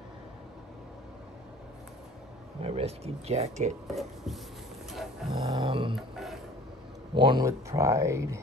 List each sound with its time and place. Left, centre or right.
2.6 s speech: right
3.8 s speech: centre
5.3 s speech: centre
5.9 s a sound: centre
7.2 s speech: centre